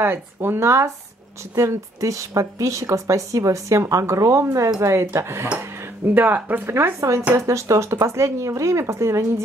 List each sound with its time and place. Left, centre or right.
0.0 s a woman's voice: right
6.1 s speech: right
6.7 s a woman's voice: right